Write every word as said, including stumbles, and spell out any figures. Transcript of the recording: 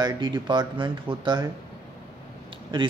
I T department होता है।